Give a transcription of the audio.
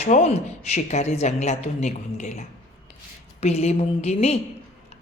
होऊन शिकारी जंगलातून निघून गेला. पिली मुंगीनी.